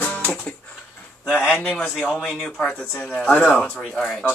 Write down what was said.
The ending was the only new part that's in there. I know. All right.